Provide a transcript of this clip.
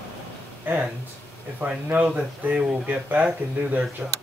And if I know that they will get back and do their job.